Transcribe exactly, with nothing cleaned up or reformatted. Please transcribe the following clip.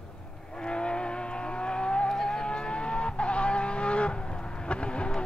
(no speech)